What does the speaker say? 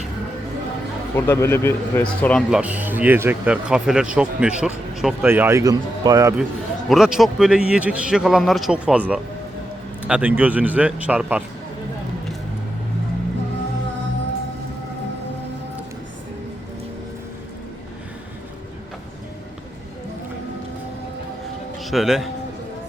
Burada böyle bir restoranlar, yiyecekler, kafeler çok meşhur. Çok da yaygın, bayağı bir. Burada çok böyle yiyecek içecek alanları çok fazla. Zaten gözünüze çarpar. Şöyle.